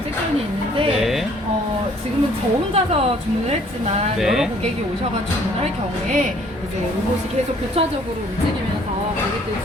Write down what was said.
섹션이 있는데 지금은 저 혼자서 주문을 했지만 여러 고객이 오셔가 주문을 할 경우에 이제 로봇이 계속 교차적으로 움직이면서 고객들.